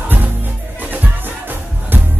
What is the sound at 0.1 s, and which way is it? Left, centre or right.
Music, right.